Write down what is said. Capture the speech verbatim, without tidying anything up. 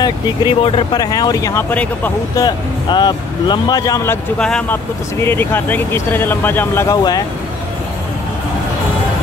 टिकरी border पर हैं और यहाँ पर एक बहुत लंबा जाम लग चुका है। हम आपको तस्वीरें दिखाते हैं कि किस तरह से लंबा जाम लगा हुआ है।